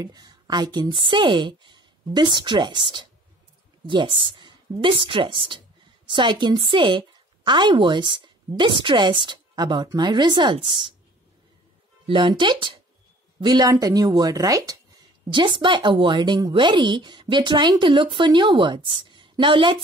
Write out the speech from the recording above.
I can say distressed. Yes, distressed. So I can say I was distressed about my results. Learnt it? We learnt a new word, right? Just by avoiding very, we are trying to look for new words. Now let's